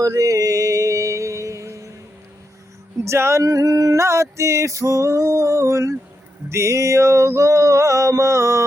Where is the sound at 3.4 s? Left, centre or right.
Right.